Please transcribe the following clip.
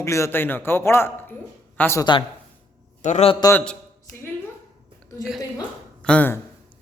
મોકલી દો તઈને ખબર પડે. હા, સોતાન તરત જ. સિવિલમાં તું જતો એમાં. હા.